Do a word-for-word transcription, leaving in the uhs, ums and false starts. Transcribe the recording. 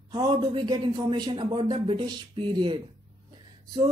How do we get information about the British period? So